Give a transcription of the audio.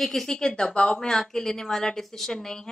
ये किसी के दबाव में आके लेने वाला डिसीजन नहीं है।